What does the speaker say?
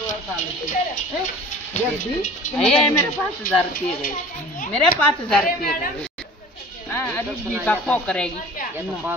ये मेरे 5000 रुपये गए, मेरे 5000 रुपये गए। हाँ, अरे घी का खो करेगी।